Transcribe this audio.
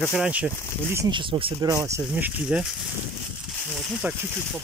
Как раньше в лесничествах собиралась в мешки, да? Вот, ну так, чуть-чуть.